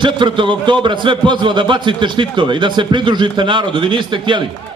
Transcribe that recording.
4. oktobra sve pozvao da bacite štitove i da se pridružite narodu. Vi niste htjeli.